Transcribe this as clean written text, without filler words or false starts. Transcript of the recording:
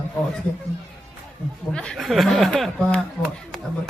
어떻게? 뭐, 엄마, 아빠, 뭐, 한번.